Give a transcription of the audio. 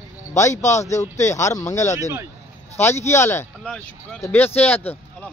بائی پاس دے اتے ہر منگل والے دن۔ استاد جی، کی حال ہے؟ اللہ شکر۔ طبیعت صحت؟